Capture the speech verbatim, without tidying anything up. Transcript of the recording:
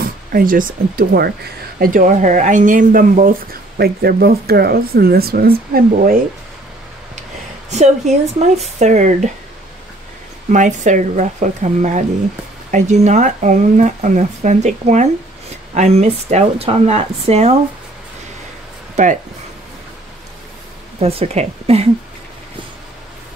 I just adore, adore her. I named them both, like they're both girls, and this one's my boy. So he is my third, my third replica Maddie. I do not own an authentic one. I missed out on that sale, but that's okay.